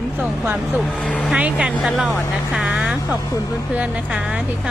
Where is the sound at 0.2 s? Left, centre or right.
Right.